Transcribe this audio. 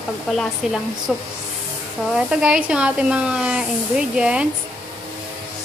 Pag wala silang soup. So, ito guys, yung ating mga ingredients.